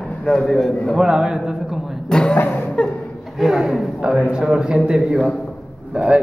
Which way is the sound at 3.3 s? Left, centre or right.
Centre.